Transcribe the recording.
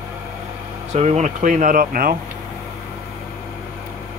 So we want to clean that up now.